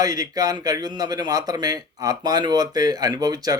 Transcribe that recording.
ഇരിക്കാൻ കഴിയുന്നവന് മാത്രമേ ആത്മാനുഭവത്തെ അനുഭവിച്ചറിയാൻ.